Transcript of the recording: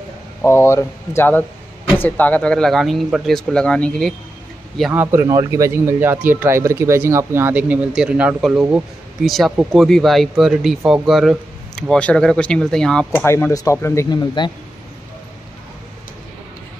और ज़्यादा ऐसे ताकत वगैरह लगानी नहीं पड़ रही इसको लगाने के लिए। यहाँ आपको रेनॉल्ट की बैजिंग मिल जाती है, ट्राइबर की बैजिंग आपको यहाँ देखने मिलती है, रेनॉल्ट का लोगो। पीछे आपको कोई भी wiper, defogger, washer वगैरह कुछ नहीं मिलता। यहाँ आपको high mount stop lamp देखने मिलता है।